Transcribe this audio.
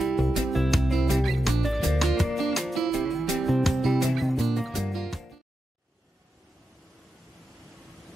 (no speech)